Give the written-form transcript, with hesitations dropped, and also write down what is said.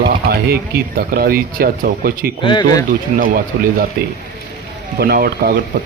आहे की तक्रारीच्या चौकशी खुंटून दोषींना वाचवले जाते. बनावट कागदपत्र.